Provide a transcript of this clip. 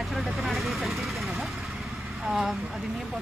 Natural ഡെത്തിനാണ് case എടുത്തിരിക്കുന്നത്. അതിനെയും.